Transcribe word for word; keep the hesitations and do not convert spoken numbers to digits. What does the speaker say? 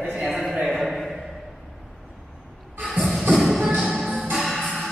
Sini.